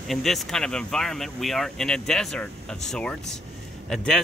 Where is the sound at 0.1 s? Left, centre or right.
Centre.